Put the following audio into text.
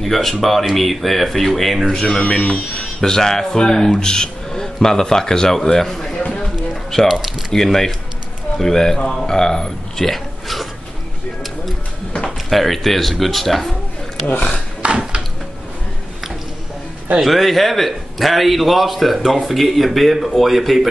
You got some body meat there for you Andrew Zimmerman Bizarre Foods motherfuckers out there. So, you get a nice, look at that. Yeah. That right there is the good stuff. Ugh. Hey. So there you have it. How to eat a lobster. Don't forget your bib or your paper.